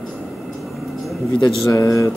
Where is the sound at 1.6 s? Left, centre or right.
Left.